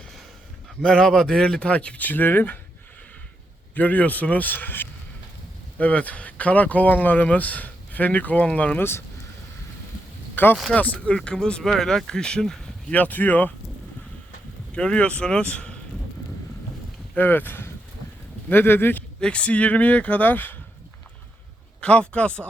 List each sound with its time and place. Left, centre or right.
0.8 s speech: centre; by 2.6 s left
3.8 s speech: left
10.3 s speech: left
11.0 s speech: centre
12.9 s speech: left
14.7 s speech: centre
17.2 s speech: left
19.2 s speech: centre
21.8 s speech: centre